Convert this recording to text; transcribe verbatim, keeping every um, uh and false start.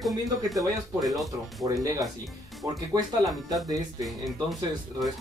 Recomiendo que te vayas por el otro, por el Legacy, porque cuesta la mitad de este. Entonces,